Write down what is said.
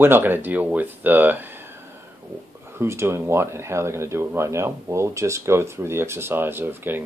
We're not going to deal with who's doing what and how they're going to do it right now. We'll just go through the exercise of getting